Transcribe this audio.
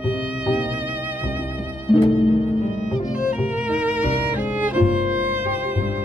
(no speech)